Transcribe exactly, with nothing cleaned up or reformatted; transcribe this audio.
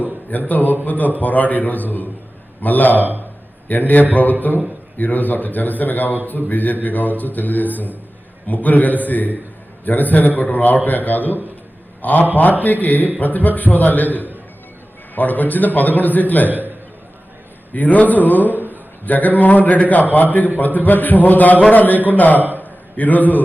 ఎంతో ఓపికతో పోరాడి ఈరోజు మళ్ళా ఎన్డీఏ ప్రభుత్వం, ఈరోజు అటు జనసేన కావచ్చు, బీజేపీ కావచ్చు, తెలుగుదేశం ముగ్గురు కలిసి జనసేన కూటమి రావటమే కాదు, ఆ పార్టీకి ప్రతిపక్ష హోదా లేదు. వాడికి వచ్చింది పదకొండు సీట్లే. ఈరోజు జగన్మోహన్ రెడ్డికి ఆ పార్టీకి ప్రతిపక్ష హోదా కూడా లేకుండా ఈరోజు.